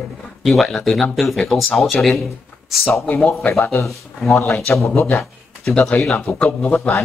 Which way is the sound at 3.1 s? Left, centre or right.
Left.